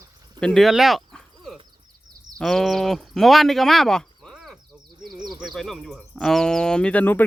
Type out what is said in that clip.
เป็นเดือนแล้ว โอ้ เมื่อวานนี่ก็มาบ่ มา นี่หนูไปนำอยู่หั่น อ๋อ มีแต่หนูเป็น